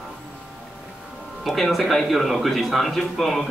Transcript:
模型の世界、夜の9時30分を迎